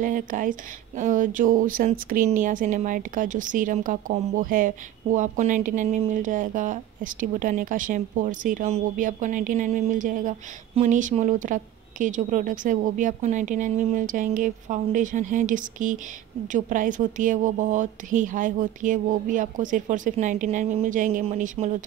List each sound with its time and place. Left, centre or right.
0.0 s a woman's voice: right